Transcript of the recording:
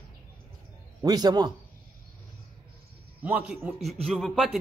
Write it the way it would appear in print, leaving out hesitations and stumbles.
Oui, c'est moi. Moi qui, je veux pas te.